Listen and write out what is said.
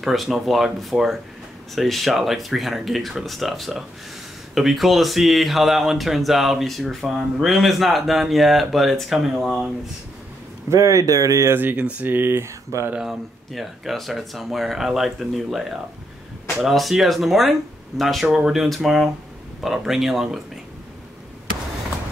Personal vlog before, so he shot like 300 gigs worth of stuff. So it'll be cool to see how that one turns out. It'll be super fun. The room is not done yet, but it's coming along. It's very dirty, as you can see, but yeah, gotta start somewhere. I like the new layout. But I'll see you guys in the morning. Not sure what we're doing tomorrow, but I'll bring you along with me.